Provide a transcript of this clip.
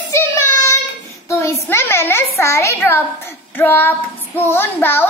तो इसमें मैंने सारे drop, spoon, bowl.